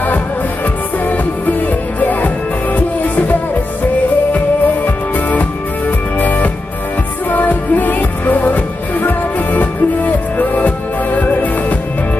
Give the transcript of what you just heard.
Свій вітер, ти збережи свою квітку, блакитну квітку.